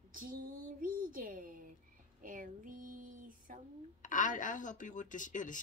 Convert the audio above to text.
Jean Vegan and Lee something. I help you with the.